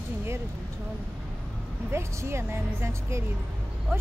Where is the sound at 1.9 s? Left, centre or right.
Right.